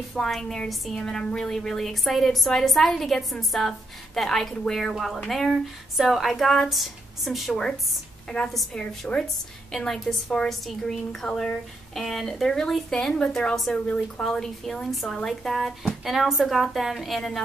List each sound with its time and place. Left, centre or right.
0.1 s a woman's voice: centre
5.5 s a woman's voice: centre
8.7 s speech: centre
12.9 s speech: centre
13.7 s speech: left
14.2 s a woman's voice: centre